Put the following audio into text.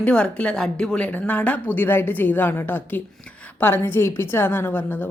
വർക്കിൽ അത് അടിപൊളിയാണ്. നട പുതിയതായിട്ട് ചെയ്തതാണ് കേട്ടോ. അക്കി പറഞ്ഞ് ചെയ്യിപ്പിച്ചതാണെന്നാണ് പറഞ്ഞത്.